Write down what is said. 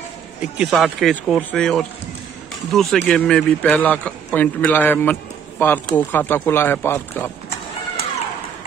21-8 के स्कोर से। और दूसरे गेम में भी पहला पॉइंट मिला है पार्थ को, खाता खुला है पार्थ का।